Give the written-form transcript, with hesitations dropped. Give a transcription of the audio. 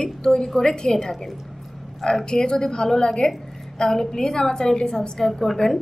তৈরি করে খেয়ে থাকেন। আর খেয়ে যদি ভালো লাগে তাহলে প্লিজ আমার চ্যানেলটি সাবস্ক্রাইব করবেন।